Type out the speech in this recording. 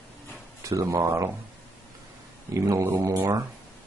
to the model, even a little more.